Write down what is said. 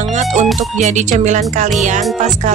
Banget untuk jadi cemilan kalian pas.